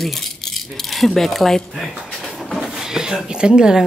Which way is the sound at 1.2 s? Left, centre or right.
Centre.